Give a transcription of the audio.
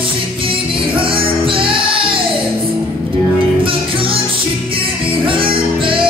She gave me herpes. The cunt, she gave me herpes.